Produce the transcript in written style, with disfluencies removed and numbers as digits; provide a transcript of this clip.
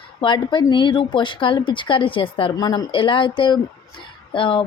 వాటిపై నీరు, పోషకాలను పిచికారీ చేస్తారు. మనం ఎలా అయితే.